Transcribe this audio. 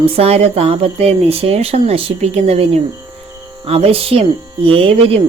സംസാരതാപത്തെ നിശേഷം നശിപ്പിക്കുന്നവനും അവശ്യം ഏവരും.